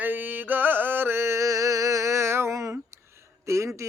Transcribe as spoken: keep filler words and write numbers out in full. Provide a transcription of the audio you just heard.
এই ঘরে। তিনটি।